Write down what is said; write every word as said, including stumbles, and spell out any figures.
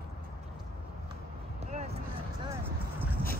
Давай, давай.